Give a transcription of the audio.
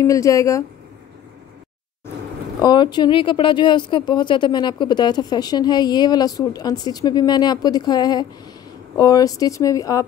मिल जाएगा। और चुनरी कपड़ा जो है उसका बहुत ज़्यादा मैंने आपको बताया था फैशन है। ये वाला सूट अनस्टिच में भी मैंने आपको दिखाया है और स्टिच में भी आप।